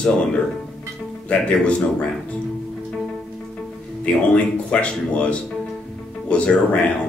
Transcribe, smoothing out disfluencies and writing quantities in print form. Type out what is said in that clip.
Cylinder that there was no rounds. The only question was, was there a round?